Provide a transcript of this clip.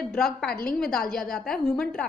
Drug paddling में डाल दिया जाता है, ह्यूमन।